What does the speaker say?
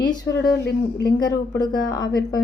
ఈశ్వరుడు లింగరూపుడుగా.